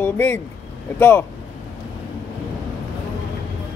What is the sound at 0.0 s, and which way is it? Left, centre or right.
Speech, centre.